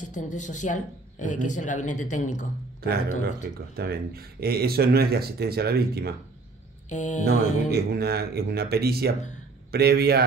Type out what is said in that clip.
Asistente social, que es el gabinete técnico. Claro, lógico, está bien. Eso no es de asistencia a la víctima. No, es una pericia previa.